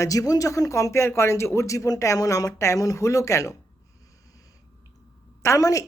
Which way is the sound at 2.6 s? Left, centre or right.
Left.